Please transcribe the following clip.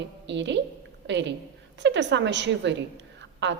Ірій, Ирій. Це те саме, що й вирій. А